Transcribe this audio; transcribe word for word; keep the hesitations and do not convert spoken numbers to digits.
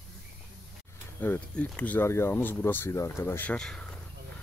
Evet, ilk güzergahımız burasıydı arkadaşlar.